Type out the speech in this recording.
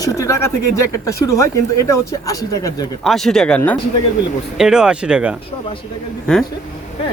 65 টাকা থেকে জ্যাকেটটা শুরু হয়, কিন্তু এটা হচ্ছে 80 টাকার জ্যাকেট। 80 টাকার না? 80 টাকার বিলে পড়ছে। এটাও 80 টাকা। সব 80 টাকার বিক্রি হ্যাঁ? হচ্ছে। হ্যাঁ।